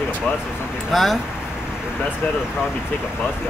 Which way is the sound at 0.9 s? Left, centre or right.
Centre.